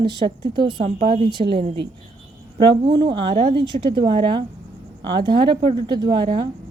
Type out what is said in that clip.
శక్తితో సంపాదించలేనిది. ప్రభువును ఆరాధించుట ద్వారా, ఆధారపడుట ద్వారా.